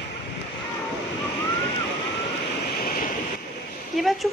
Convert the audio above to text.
كيما تشوفوا.